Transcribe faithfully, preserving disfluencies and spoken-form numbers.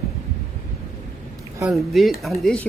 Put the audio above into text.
한 네, 한 네 시.